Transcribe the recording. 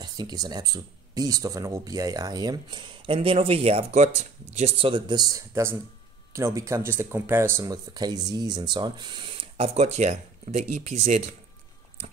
I think is an absolute beast of an all BA IEM. And then over here, I've got, just so that this doesn't, you know, become just a comparison with the KZs and so on, I've got here the EPZ.